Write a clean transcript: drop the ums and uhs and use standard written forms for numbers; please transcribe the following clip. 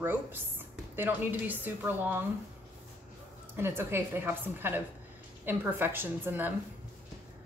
Ropes. They don't need to be super long, and it's okay if they have some kind of imperfections in them.